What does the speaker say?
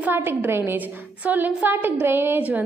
Lymphatic drainage. So lymphatic drainage.